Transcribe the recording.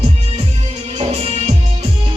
(no speech)